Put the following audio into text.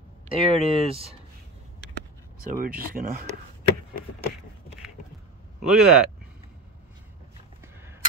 There it is. So we're just gonna look at that.